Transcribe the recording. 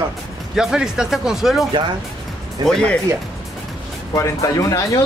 ¿Ya felicitaste a Consuelo? Ya. Oye, 41 años.